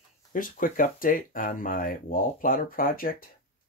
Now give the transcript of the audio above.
Here's a quick update on my wall plotter project.